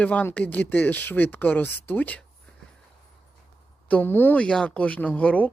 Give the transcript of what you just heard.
Іванки діти швидко ростуть, тому я кожного року.